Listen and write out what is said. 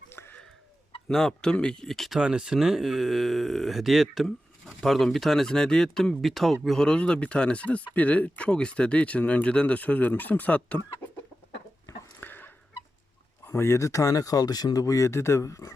Ne yaptım? İki tanesini hediye ettim. Pardon, bir tanesini hediye ettim. Bir tavuk, bir horozu da bir tanesini biri çok istediği için önceden de söz vermiştim, sattım. Ama 7 tane kaldı şimdi, bu 7 de.